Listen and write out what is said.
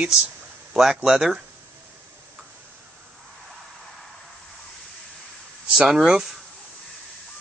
Black leather, sunroof.